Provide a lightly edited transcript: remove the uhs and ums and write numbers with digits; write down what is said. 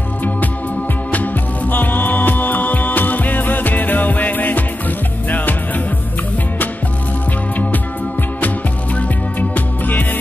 Oh, never get away. No, no. Can't.